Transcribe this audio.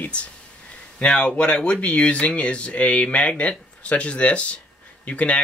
Now, what I would be using is a magnet, such as this. You can